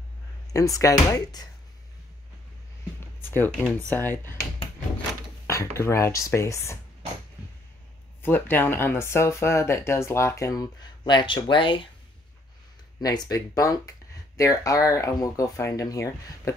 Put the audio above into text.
And skylight. Let's go inside our garage space. Flip down on the sofa that does lock and latch away. Nice big bunk. There are, and we'll go find them here, but